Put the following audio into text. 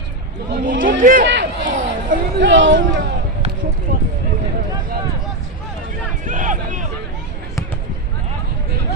Çok iyi. Hayır ya. Çok farklı.